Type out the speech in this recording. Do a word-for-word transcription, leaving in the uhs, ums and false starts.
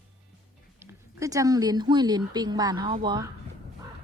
คือจั่งหลินฮุยหลินปิงบ้านเราบ่